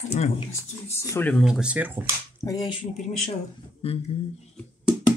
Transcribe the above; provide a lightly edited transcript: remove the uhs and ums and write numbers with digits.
Соли много сверху. А я еще не перемешала. Угу.